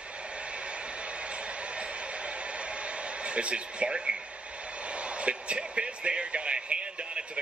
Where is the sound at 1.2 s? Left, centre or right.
Right.